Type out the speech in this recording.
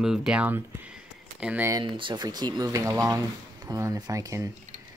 Move down, and then, so if we keep moving along, hold on if I can.